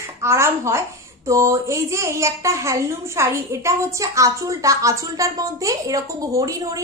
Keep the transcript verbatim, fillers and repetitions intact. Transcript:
আরাম হয়। তো এই যে এই একটা হ্যান্ডলুম শাড়ি, এটা হচ্ছে আঁচলটা, আঁচলটার মধ্যে এরকম হরিণ হরিণ।